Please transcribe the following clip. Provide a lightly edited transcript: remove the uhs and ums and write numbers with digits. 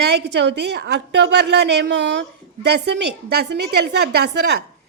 వినాయక చవితి. అక్టోబర్లోనేమో దశమి తెలుసా? దసరా.